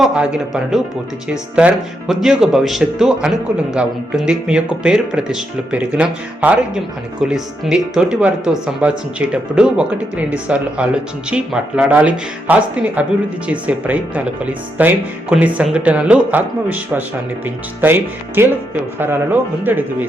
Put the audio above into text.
ఆగిన పనులు పూర్తి చేస్తారు. ఉద్యోగ భవిష్యత్తు అనుకూలంగా ఉంటుంది. మీ యొక్క పేరు ప్రతిష్టలు పెరిగిన ఆరోగ్యం అనుకూలిస్తుంది. తోటివారితో సంభాషించేటప్పుడు 1కి 2 సార్లు ఆలోచించి మాట్లాడాలి. ఆస్తిని అభివృద్ధి చేసే ప్రయత్నాలు ఫలిస్తాయి. కొన్ని సంఘటనలు ఆత్మవిశ్వాసాన్ని పెంచుతాయి. కీలక వ్యవహారాలలో ముందడుగు.